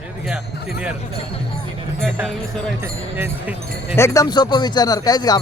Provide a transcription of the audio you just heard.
एकदम सोपं विचारणार, काहीच घाबरा.